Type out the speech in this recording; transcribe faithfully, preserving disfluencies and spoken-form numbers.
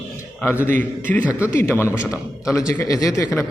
আর যদি থ্রি থাকতো, তিনটা মান বসাতাম। তাহলে যেহেতু এখানে।